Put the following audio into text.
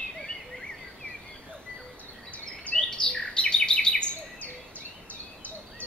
(no speech)